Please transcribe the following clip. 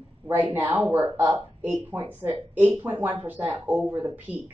Right now, we're up 8.1% over the peak.